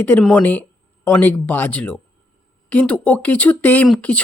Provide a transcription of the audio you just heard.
মনে অনেক বাজলো, কিন্তু ও কিছুতেই কিছু।